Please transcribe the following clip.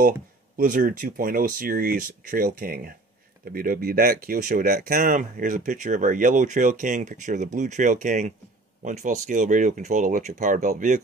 Blizzard 2.0 Series Trail King. www.kyosho.com. Here's a picture of our yellow Trail King, picture of the blue Trail King, 1/12 scale radio controlled electric powered belt vehicle.